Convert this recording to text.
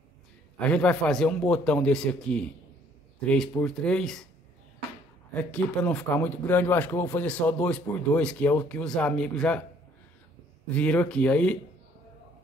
A gente vai fazer um botão desse aqui, 3x3. Aqui, para não ficar muito grande, eu acho que eu vou fazer só 2x2, que é o que os amigos já viram aqui. Aí.